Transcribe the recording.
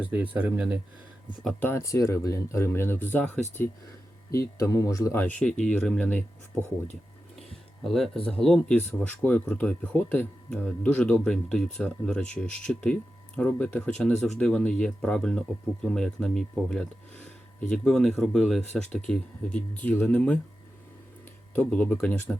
Здається, римляни в атаці, римляни в захисті, і тому, можливо, а ще і римляни в поході. Але загалом із важкої крутої піхоти дуже добре їм вдаються, до речі, щити робити, хоча не завжди вони є правильно опуклими, як на мій погляд. Якби вони їх робили все ж таки відділеними, то було би, звісно,